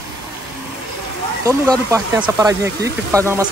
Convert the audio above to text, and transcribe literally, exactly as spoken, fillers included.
Todo lugar do parque tem essa paradinha aqui que faz uma massagem.